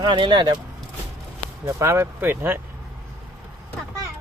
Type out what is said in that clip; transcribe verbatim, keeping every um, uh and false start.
ค่านี้แหละเดี๋ยว เดี๋ยวป้าไปปิดให้ ป้าป้า